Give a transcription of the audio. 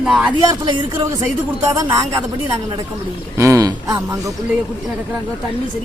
அதிகாரத்துல இருக்கிறவங்க செய்து கொடுத்தாதான் நாங்க அதை படி நாங்க நடக்க முடியும். ஆமா, அங்க பிள்ளைய குடி நடக்கிறாங்க, தண்ணி சரி.